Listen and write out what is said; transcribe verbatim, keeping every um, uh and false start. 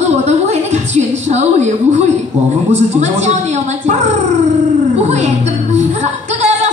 我都不会，那个卷舌我也不会。我们不是我们教你，我们教你。不会耶，哥哥要不要？